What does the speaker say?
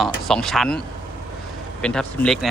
สองชั้น เป็นทับทิมเล็กนะ